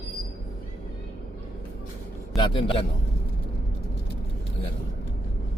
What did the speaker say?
Dati dyan, oh. Ayan, oh.